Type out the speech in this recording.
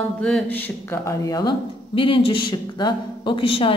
Şıkkı arayalım. Birinci şıkta ok işareti.